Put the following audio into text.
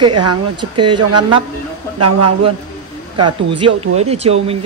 Kệ hàng kê cho ngăn nắp đàng hoàng luôn. Cả tủ rượu thuối thì chiều mình.